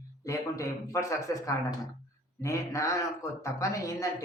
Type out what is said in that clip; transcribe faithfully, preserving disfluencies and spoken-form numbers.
లేకుంటే ఎవ్వరు సక్సెస్ కాడన్న. నే నాకు తపన ఏంటంటే.